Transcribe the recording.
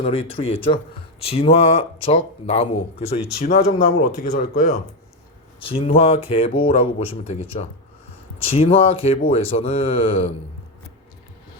Tree 했죠. 진화적 나무. 그래서 이 진화적 나무를 어떻게 해석할 거예요? 진화 계보라고 보시면 되겠죠. 진화 계보에서는.